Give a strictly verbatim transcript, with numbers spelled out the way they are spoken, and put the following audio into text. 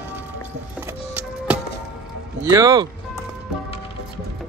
Yo.